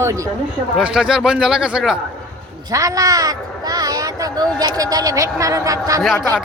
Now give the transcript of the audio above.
भ्रष्टाचार बंद झाला का सगळा? झाला काय आता, गहू ज्याचे त्याला भेटणारच आता. म्हणजे आता.